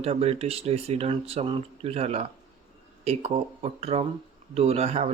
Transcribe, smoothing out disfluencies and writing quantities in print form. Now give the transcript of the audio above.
कोणत्या ब्रिटिश रेसिडेंटचा मृत्यू झाला? 1 ऑट्रम, 2.